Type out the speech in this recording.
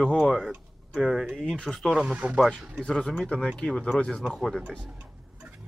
Його іншу сторону побачити і зрозуміти, на якій ви дорозі знаходитесь.